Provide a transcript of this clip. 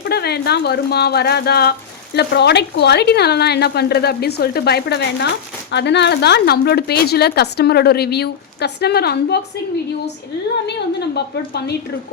பயப்பட வேண்டாம், வருமா வராதா, இல்லை ப்ராடக்ட் குவாலிட்டி நல்லா என்ன பண்ணுறது அப்படின்னு சொல்லிட்டு பயப்பட வேண்டாம். அதனால தான் நம்மளோட பேஜில் கஸ்டமரோட review, customer unboxing videos எல்லாமே வந்து நம்ம அப்லோட் பண்ணிகிட்ருக்கோம்.